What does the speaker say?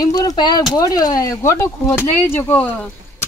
नींबू रो पैर गोडो खोद ले जको।